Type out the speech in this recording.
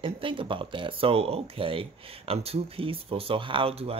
And think about that. So, okay, I'm too peaceful. So how do I